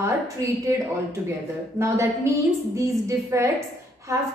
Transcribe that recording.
Are treated altogether. Now that means these defects have